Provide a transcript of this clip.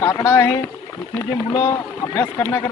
काकडा आहे. इथे जे मुलं अभ्यास करण्याकरता.